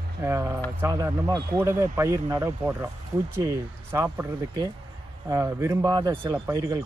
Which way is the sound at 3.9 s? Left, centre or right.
Centre.